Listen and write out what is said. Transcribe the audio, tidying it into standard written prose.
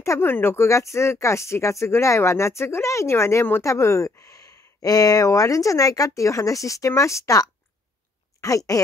多分6月か7月ぐらいは、夏ぐらいにはね、もう多分、終わるんじゃないかっていう話してました。はい。